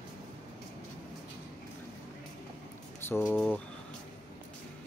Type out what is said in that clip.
So.